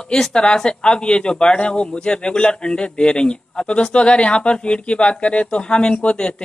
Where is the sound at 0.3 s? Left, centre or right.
Left.